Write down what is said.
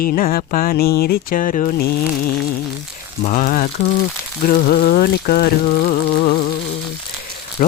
না পানির চরণে, মাগো গ্রহণ করো।